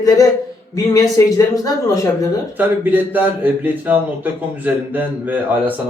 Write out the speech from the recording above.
Biletleri bilmeyen seyircilerimiz nereden ulaşabilirler? Tabii biletler biletinial.com üzerinden ve Ala.